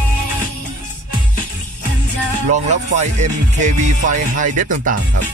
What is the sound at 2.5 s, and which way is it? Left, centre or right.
Music, right.